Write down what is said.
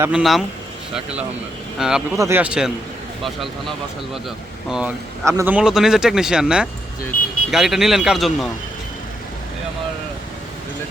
আপনার নাম? শাকিল আহমেদ। হ্যাঁ, আপনি কোথা থেকে আসছেন? বাসাইল থানা, বাসাইল বাজার। ও, আপনি তো মূলত নিজে টেকনিশিয়ান না? জি। গাড়িটা নিলেন কার জন্য? এই আমার।